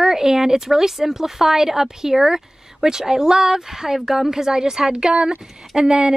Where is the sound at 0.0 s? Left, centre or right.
Centre.